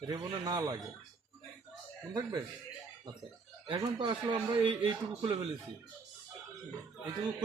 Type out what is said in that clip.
রিবনে না লাগে, মনে থাকবে? আচ্ছা, এখন তো আসলে আমরা এইটুকু খুলে ফেলেছি, এইটুকু।